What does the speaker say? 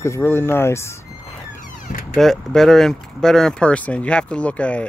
It's really nice. Better in person. You have to look at it.